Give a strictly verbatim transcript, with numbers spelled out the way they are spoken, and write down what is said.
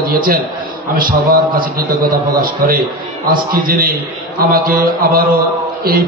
দিয়েছেন, আমি সবার কাছে কৃতজ্ঞতা প্রকাশ করে আজকে যিনি আমাকে আবারও এই।